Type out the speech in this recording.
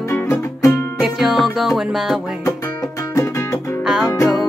If you're going my way, I'll go.